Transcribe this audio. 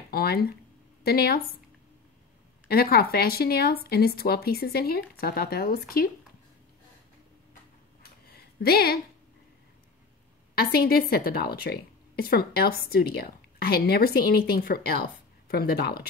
On the nails. And they're called Fashion Nails, and it's 12 pieces in here. So I thought that was cute. Then I seen this at the Dollar Tree. It's from Elfstudio. I had never seen anything from Elf from the Dollar Tree.